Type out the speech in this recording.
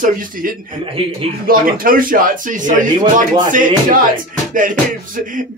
So used to hitting, blocking toe shots. He's so used to blocking set shots that he was.